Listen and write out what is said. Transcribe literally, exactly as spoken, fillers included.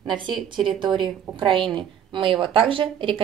на всей территории Украины. Мы его также рекомендуем.